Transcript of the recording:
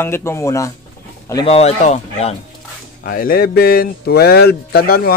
Banggit mo muna. Halimbawa ito, ayan. 11, 12, tandaan mo.